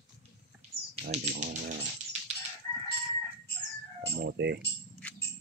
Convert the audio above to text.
Ayan, yung mga kamote.